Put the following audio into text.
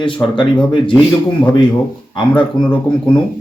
সরকারিভাবে যেই রকমভাবেই হোক আমরা কোনো রকম কোনো